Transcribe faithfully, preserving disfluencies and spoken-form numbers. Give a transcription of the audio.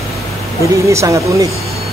Jadi ini sangat unik.